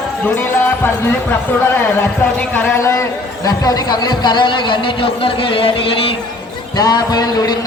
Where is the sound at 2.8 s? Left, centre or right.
Left.